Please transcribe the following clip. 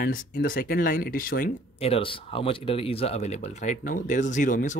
And in the second line it is showing errors, how much error is available. Right now there is 0, means.